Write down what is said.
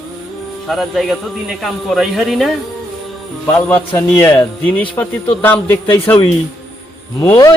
সারা জায়গা তো দিনে কাম করাই হারি না, বাল বাচ্চা নিয়ে জিনিসপাতি তো দাম দেখতেই চাই। মই।